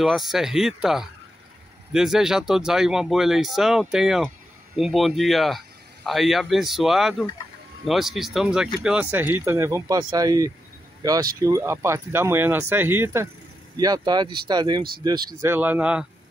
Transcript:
A Serrita. Desejo a todos aí uma boa eleição, tenham um bom dia aí abençoado. Nós que estamos aqui pela Serrita, né? Vamos passar aí, eu acho que a partir da manhã na Serrita e à tarde estaremos, se Deus quiser, lá na